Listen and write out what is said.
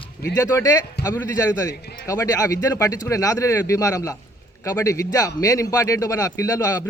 విద్యతోటే అభివృద్ధి జరుగుతుంది. కాబట్టి ఆ విద్యను పట్టించుకునే నాదులే భీమారంలో. కాబట్టి విద్య మెయిన్ ఇంపార్టెంట్ మన పిల్లలు.